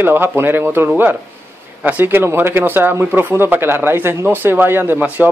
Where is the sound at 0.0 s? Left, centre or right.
Right.